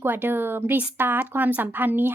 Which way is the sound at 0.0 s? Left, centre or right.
Right.